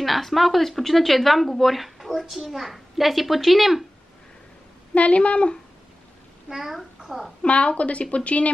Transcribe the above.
Аз малко да си почина, че едва говоря. Почина. Да си починем. Нали, мамо? Малко. Малко да си починем.